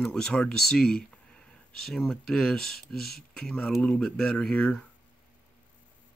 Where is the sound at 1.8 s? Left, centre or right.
Centre.